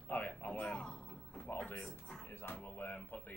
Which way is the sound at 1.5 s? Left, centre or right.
Left.